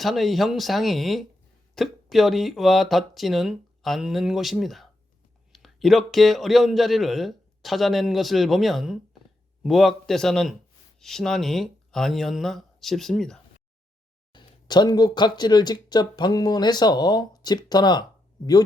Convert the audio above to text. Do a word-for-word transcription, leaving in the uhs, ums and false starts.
산의 형상이 특별히 와 닿지는 않는 곳입니다. 이렇게 어려운 자리를 찾아낸 것을 보면 무학대사는 신한이 아니었나 싶습니다. 전국 각지를 직접 방문해서 집터나 묘